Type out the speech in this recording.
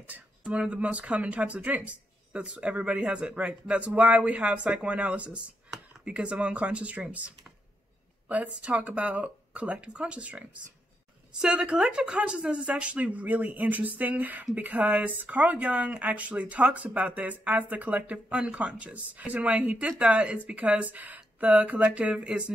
One of the most common types of dreams. That's everybody has it, right? That's why we have psychoanalysis, because of unconscious dreams. Let's talk about collective conscious dreams. So the collective consciousness is actually really interesting because Carl Jung actually talks about this as the collective unconscious. The reason why he did that is because the collective is